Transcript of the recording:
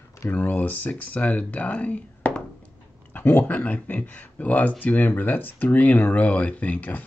We're going to roll a 6-sided die. 1, I think. We lost 2 amber. That's 3 in a row, I think, of